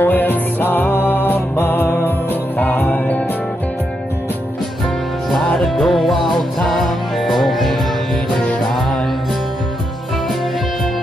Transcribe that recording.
It's summertime. Try to go out time for me to shine.